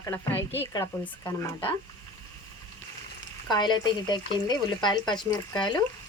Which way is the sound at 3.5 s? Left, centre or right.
Centre.